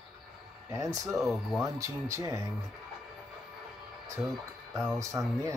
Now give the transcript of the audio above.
And so Guan Qingcheng took Bao Sanniang.